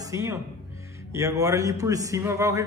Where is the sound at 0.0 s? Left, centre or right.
Centre.